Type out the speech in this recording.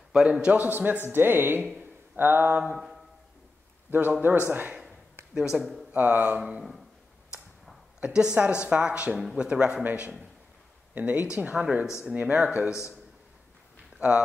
But in Joseph Smith's day, there was a dissatisfaction with the Reformation. In the 1800s, in the Americas,